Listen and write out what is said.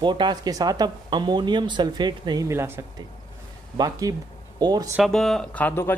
Potash के साथ आप अमोनियम सल्फेट नहीं मिला सकते। बाकी और सब खादों का।